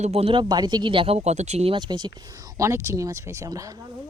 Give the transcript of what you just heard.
বন্ধুরা বাড়িতে গিয়ে দেখাবো কত চিংড়ি মাছ পেয়েছি, অনেক চিংড়ি মাছ পেয়েছি আমরা।